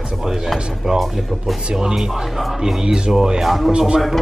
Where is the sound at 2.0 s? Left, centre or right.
Centre.